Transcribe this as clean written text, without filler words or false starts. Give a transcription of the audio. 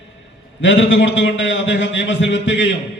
നേതൃത്വം കൊടുത്തുകൊണ്ട് അദ്ദേഹം നിയമസഭയിൽ എത്തുകയും.